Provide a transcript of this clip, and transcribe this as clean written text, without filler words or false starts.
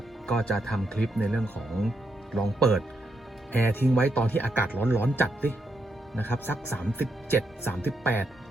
ก็จะทำคลิปในเรื่องของลองเปิด แอร์ทิ้งไว้ตอนที่อากาศร้อนๆจัดสิ นะครับสัก 37 38